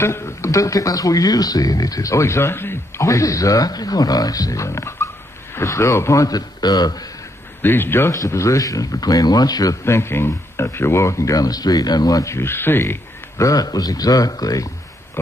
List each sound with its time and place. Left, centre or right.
0.0 s a man's voice: left
0.5 s speech: left
3.0 s speech: left
6.2 s speech: left
7.6 s speech: left
8.1 s speech: left
9.8 s speech: left
12.4 s speech: left
13.4 s speech: left